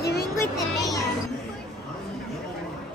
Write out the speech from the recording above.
Doing with the band.